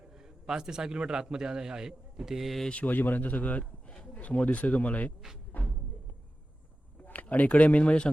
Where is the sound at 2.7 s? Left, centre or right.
Left.